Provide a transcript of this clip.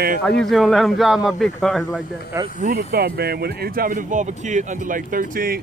I usually don't let them drive my big cars like that. Rule of thumb, man. Anytime it involves a kid under like 13,